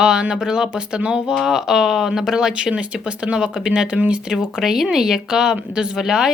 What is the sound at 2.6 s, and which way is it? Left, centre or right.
Speech, right.